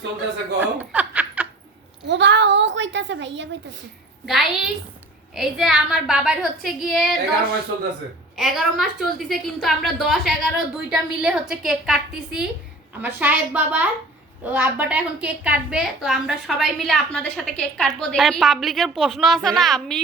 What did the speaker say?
চলতেছে গো। ও বা ও কইতাছে, ভাইয়া কইতাছে। গাইস, এই যে আমার বাবার হচ্ছে গিয়ে 11 মাস চলতেছে। 11 মাস চলতেছে, কিন্তু আমরা 10 11 দুইটা মিলে হচ্ছে কেক কাটতেছি আমার শাহেদ বাবার। তো আব্বাটা এখন কেক কাটবে, তো আমরা সবাই মিলে আপনাদের সাথে কেক কাটবো। আরে দেখি। পাবলিকের প্রশ্ন আছে না, আমি।